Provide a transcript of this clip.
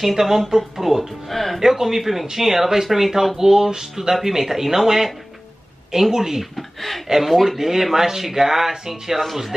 Então vamos pro outro. Eu comi pimentinha, ela vai experimentar o gosto da pimenta. E não é engolir, é morder, mastigar, sentir ela nos